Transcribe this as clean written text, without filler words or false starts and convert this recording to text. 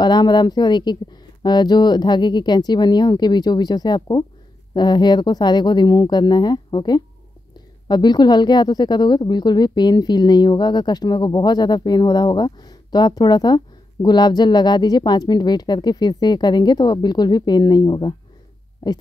आराम आराम से, और एक एक जो धागे की कैंची बनी है उनके बीचों बीचों से आपको हेयर को सारे को रिमूव करना है। ओके, और बिल्कुल हल्के हाथों से करोगे तो बिल्कुल भी पेन फील नहीं होगा। अगर कस्टमर को बहुत ज़्यादा पेन हो रहा होगा तो आप थोड़ा सा गुलाब जल लगा दीजिए, 5 मिनट वेट करके फिर से करेंगे तो बिल्कुल भी पेन नहीं होगा। इस